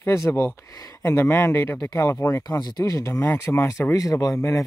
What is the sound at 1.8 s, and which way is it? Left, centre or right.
Speech, left.